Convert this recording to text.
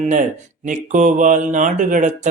மன்னர் நெக்கோவால் நாடுகடத்த.